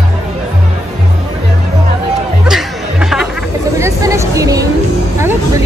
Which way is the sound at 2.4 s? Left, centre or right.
Centre.